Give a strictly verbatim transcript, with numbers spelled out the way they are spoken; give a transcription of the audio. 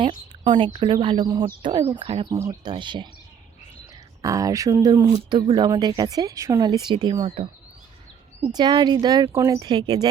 অনেকগুলো ভালো মুহূর্ত এবং খারাপ মুহূর্ত আসে, আর সুন্দর মুহূর্তগুলো আমাদের কাছে সোনালি স্মৃতির মতো, যা হৃদয়ের কোণে থেকে যায়।